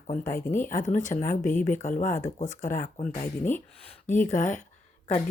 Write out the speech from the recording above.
ಹಾಕ್ಕೊತಾ ಇದ್ದೀನಿ. ಅದನ್ನು ಚೆನ್ನಾಗಿ ಬೇಯಬೇಕಲ್ವ, ಅದಕ್ಕೋಸ್ಕರ ಹಾಕ್ಕೊತಾ ಇದ್ದೀನಿ. ಈಗ ಕಡಲೆ.